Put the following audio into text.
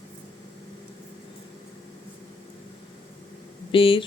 1.